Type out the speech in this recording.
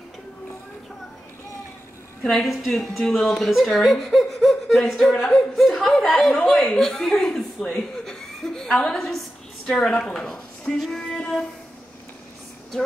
Can I just do a little bit of stirring? Can I stir it up? Stop that noise, seriously. I want to just stir it up a little. Stir it up. Stir.